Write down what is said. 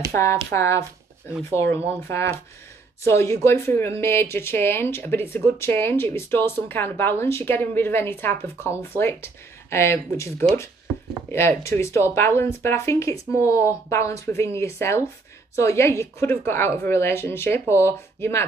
5, 5, and 4 and 1, 5. So you're going through a major change, but it's a good change. It restores some kind of balance. You're getting rid of any type of conflict, which is good, to restore balance. But I think it's more balance within yourself. So yeah, you could have got out of a relationship, or you might